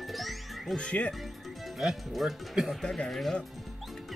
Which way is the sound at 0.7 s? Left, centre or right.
Centre.